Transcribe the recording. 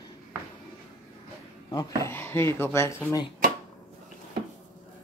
Okay, here you go back to me.